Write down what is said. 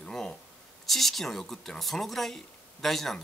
ども、知識の欲っていうのはそのぐらい大事なんだ。